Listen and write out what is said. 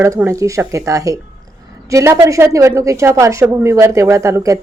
लढत होण्याची शक्यता आहे. जिल्हा परिषद निवडणुकीच्या पार्श्वभूमीवर देवळा तालुक्यातील.